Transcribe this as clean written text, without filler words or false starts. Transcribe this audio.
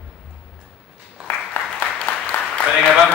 เป็นยังไงบ้าง